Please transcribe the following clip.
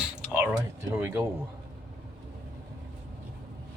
Alright, here we go.